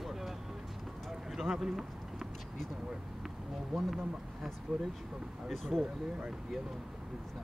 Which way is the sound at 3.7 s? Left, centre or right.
Centre.